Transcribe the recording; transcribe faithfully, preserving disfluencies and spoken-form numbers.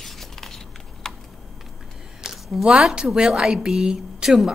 What will I be tomorrow?